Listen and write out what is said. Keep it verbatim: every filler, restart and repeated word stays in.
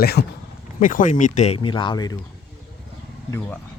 แล้ว ไม่ค่อยมีแตกมีร้าวเลยดู ดูอะ